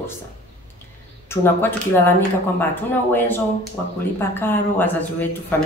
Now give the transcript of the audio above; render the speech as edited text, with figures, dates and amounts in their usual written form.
Fursa. Tunakuwa tukilalamika kwamba hatuna uwezo wa kulipa karo, wazazi wetu, familia.